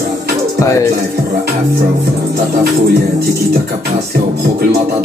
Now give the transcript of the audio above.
Life حرة afro تاتا فوليا تيكي تاكا باسلو بخوك المطا.